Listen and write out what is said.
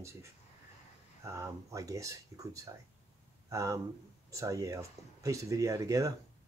I guess you could say. So yeah, I've pieced the video together.